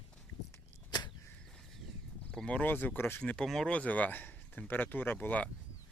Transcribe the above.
Поморозив, коротше, не поморозив, а температура була.